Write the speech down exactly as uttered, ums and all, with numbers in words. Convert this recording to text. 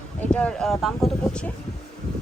এটার দাম কত পড়ছে?